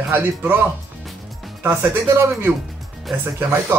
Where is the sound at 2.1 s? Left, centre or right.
Right.